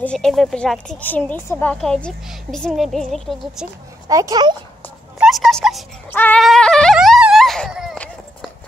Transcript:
Eve bıraktık. Şimdi ise Berkaycık bizimle birlikte gidecek. Berkay koş koş koş. Aa!